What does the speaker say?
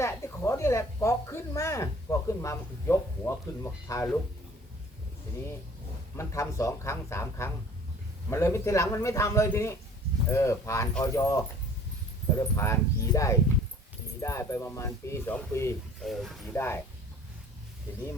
ละที่ขอนี่แหละเกาะขึ้นมาเกาะขึ้นมามันก็ยกหัวขึ้นมาพาลุก ทีนี้ มันทำสองครั้งสามครั้ง มันเลยไม่ทีหลังมันไม่ทำเลยทีนี้ เออ ผ่านอย. ก็เลยผ่านขี่ได้ ขี่ได้ไปประมาณปี2 ปี เออขี่ได้ ทีนี้